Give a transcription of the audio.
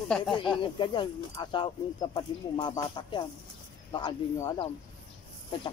Bebe, ingat ka dyan. Asawa, yung kapatid mo, mabatak yan. Baka hindi nyo alam.